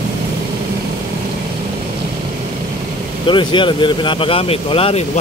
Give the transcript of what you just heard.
Pero yung CR, hindi rin pinapagamit. Wala rin.